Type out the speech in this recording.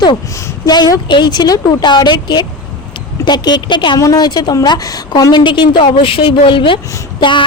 তো যাই হোক, এই ছিল 2 টাওয়ারের কেক। তা কেকটা কেমন হয়েছে তোমরা কমেন্টে কিন্তু অবশ্যই বলবে। তা।